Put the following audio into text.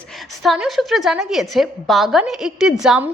স্থানীয় সূত্রে জানা গিয়েছে, বাগানে একটি জাম।